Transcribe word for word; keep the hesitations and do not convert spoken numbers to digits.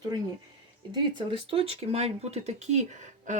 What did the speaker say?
Стороні. І дивіться, листочки мають бути такі.